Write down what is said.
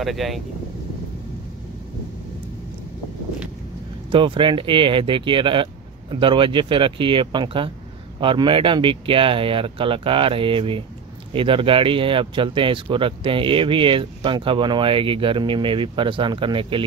मर जाएंगी। तो फ्रेंड ये है देखिए दरवाजे पे रखी है पंखा। और मैडम भी क्या है यार, कलाकार है ये भी। इधर गाड़ी है, अब चलते हैं इसको रखते हैं। ये भी ये पंखा बनवाएगी गर्मी में भी परेशान करने के लिए।